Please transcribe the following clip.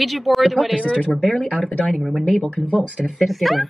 Ouija board or The Proctor whatever. Sisters were barely out of the dining room when Mabel convulsed in a fit of giggling.